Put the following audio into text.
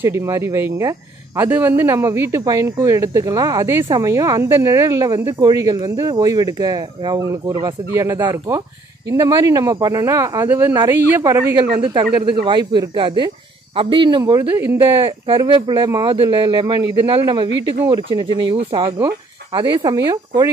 செடி மாதிரி வைங்க. அது வந்து நம்ம வீட்டு பயனுக்கும் எடுத்துக்கலாம். அதே சமயம் அந்த நிழலில் வந்து கோழிகள் வந்து ஓய்வெடுக்க அவங்களுக்கு ஒரு வசதியானதாக இருக்கும். இந்த மாதிரி நம்ம பண்ணோன்னா அது வந்து நிறைய பறவைகள் வந்து தங்கிறதுக்கு வாய்ப்பு இருக்காது. அப்படின்னும் பொழுது இந்த கருவேப்பிலை, மாதுளை, லெமன் இதனால நம்ம வீட்டுக்கும் ஒரு சின்ன சின்ன யூஸ் ஆகும். அதே சமயம் கோழி.